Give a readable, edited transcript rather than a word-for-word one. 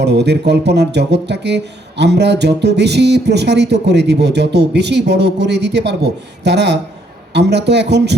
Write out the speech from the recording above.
ওদের কল্পনার জগৎটাকে আমরা যত বেশি প্রসারিত করে দিব, যত বেশি বড় করে দিতে পারবো, তারা, আমরা তো এখন।